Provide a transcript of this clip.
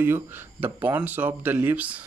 You the pons of the lips.